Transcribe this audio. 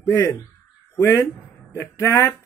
When the trap.